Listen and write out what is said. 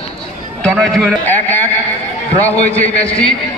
তনয় Jewel 1-1 draw হয়েছে এই ম্যাচটি।